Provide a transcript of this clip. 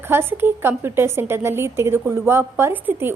ಖಾಸಗಿ ಕಂಪ್ಯೂಟರ್ ಸೆಂಟರ್ನಲ್ಲಿ ತೆಗೆದುಕೊಳ್ಳುವ ಪರಿಸ್ಥಿತಿ.